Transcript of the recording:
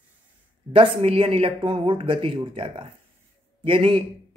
10 million electron volt गतिज ऊर्जा का। यानी